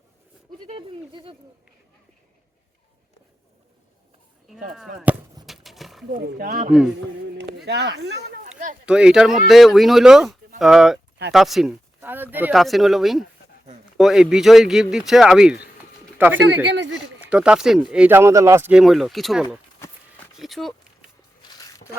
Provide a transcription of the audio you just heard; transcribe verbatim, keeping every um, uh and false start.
হুম। তো এইটার মধ্যে উইন হইলো আহ, তাপসিন। তো তাপসিন হইলো উইন। তো এই বিজয়ীর গিফট দিচ্ছে আবির তাপসিনকে। তো তাপসিন, এইটা আমাদের লাস্ট গেম হইলো, কিছু বলো। কিছু।